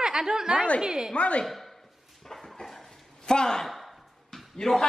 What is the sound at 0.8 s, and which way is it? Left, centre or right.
Speech, centre.